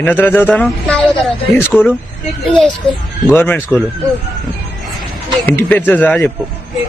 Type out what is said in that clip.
ఎన్నో తరగతి చదువుతాను? నాలుగో తరగతి. ఏ స్కూలు? ఇదే school. Government school. ఇంటి పేరు సహా చెప్పు.